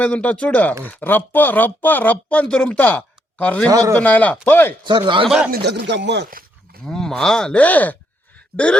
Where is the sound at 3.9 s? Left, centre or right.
Left.